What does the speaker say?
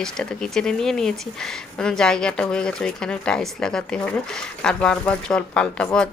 তো কিচেনে নিয়ে নিয়েছি, কারণ জায়গাটা হয়ে গেছে, ওইখানেও টাইলস লাগাতে হবে। আর বারবার জল পাল্টাবো। আর